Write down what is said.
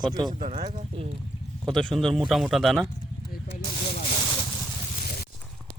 কত কত সুন্দর মোটা মোটা দানা।